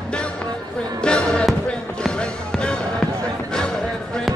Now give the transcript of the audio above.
Never had a friend, never had a friend, never had a friend, never had a friend.